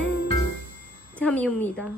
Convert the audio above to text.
잠이 옵니다.